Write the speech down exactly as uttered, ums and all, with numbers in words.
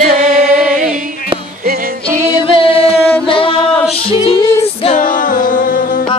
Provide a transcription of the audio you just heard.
And even now she's gone.